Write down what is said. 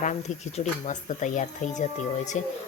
આરામથી ખીચડી મસ્ત તૈયાર થઈ જતી હોય છે.